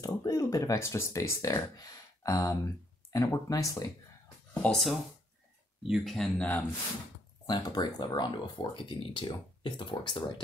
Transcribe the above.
A little bit of extra space there, and it worked nicely. Also, you can clamp a brake lever onto a fork if you need to, if the fork's the right